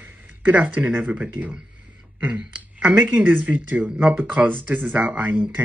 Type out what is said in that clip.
Good afternoon, everybody. I'm making this video not because this is how I intend.